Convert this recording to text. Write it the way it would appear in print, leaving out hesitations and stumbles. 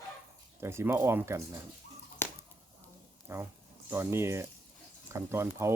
จั่งสิมาอ่อมกันนะครับ เอา ตอนนี้ขั้นตอนเผา